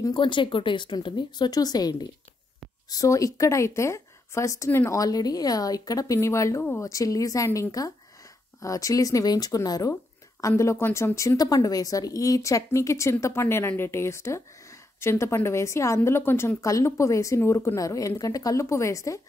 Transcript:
ఇంకొంచెం ఎక్కువ టేస్ట్ ఉంటుంది. సో చూసేయండి. సో ఇక్కడైతే ఫస్ట్ నేను ఆల్రెడీ ఇక్కడ పిన్ని వాళ్ళు చిల్లీస్ అండ్ ఇంకా చిల్లీస్ని వేయించుకున్నారు. అందులో కొంచెం చింతపండు వేశారు. ఈ చట్నీకి చింతపండేనండి టేస్ట్. చింతపండు వేసి అందులో కొంచెం కల్లుప్పు వేసి నూరుకున్నారు. ఎందుకంటే కల్లుప్పు వేస్తే